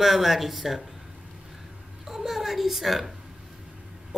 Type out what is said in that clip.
まわりさん、おまわりさん。